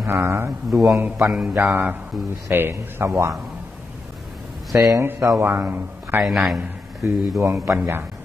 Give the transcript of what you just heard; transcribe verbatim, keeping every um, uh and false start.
หาดวงปัญญาคือแสงสว่าง แสงสว่างภายในคือดวงปัญญา